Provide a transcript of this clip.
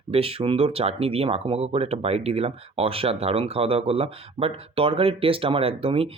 বেশ সুন্দর চাটনি দিয়ে মাখো মাখো করে একটা বাইট দিয়ে দিলাম, অসাধারণ খাওয়া দাওয়া করলাম। বাট তরকারির টেস্ট আমার একদমই।